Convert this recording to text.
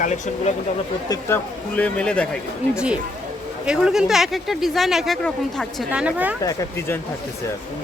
কালেকশনগুলো কিন্তু আমরা প্রত্যেকটা খুলে মেলে দেখাই কিন্তু, ঠিক আছে? জি, এগুলো কিন্তু এক একটা ডিজাইন এক এক রকম থাকছে, তাই না ভাইয়া? এক এক ডিজাইন থাকতেছে। আর।